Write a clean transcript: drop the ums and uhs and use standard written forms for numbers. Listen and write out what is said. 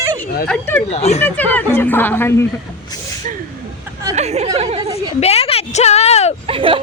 ಬೇಗ ಹಚ್ಚ.